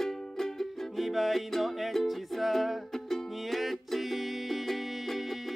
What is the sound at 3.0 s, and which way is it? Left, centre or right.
Music, centre.